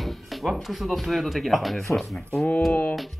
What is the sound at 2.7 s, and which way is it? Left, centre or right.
Music, left.